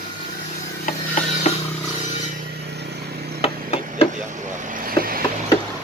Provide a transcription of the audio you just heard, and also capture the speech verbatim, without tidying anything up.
Ini jati yang tua.